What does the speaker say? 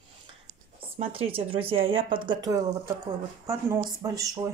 Смотрите, друзья, я подготовила вот такой вот поднос большой.